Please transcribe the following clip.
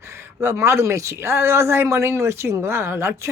மாடு மேய்ச்சி விவசாயம் பண்ணின்னு வச்சுங்களேன். லட்ச.